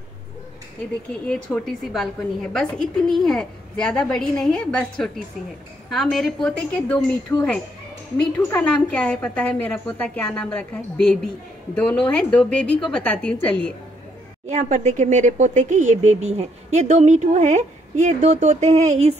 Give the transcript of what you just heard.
ये देखिए, ये छोटी सी बालकनी है, बस इतनी है, ज़्यादा बड़ी नहीं है, बस छोटी सी है। हाँ, मेरे पोते के दो मीठू हैं। मीठू का नाम क्या है पता है? मेरा पोता क्या नाम रखा है? बेबी। दोनों हैं, दो बेबी को बताती हूँ, चलिए। यहाँ पर देखिए मेरे पोते के ये बेबी हैं, ये दो मीठू हैं, ये दो तोते हैं। इस।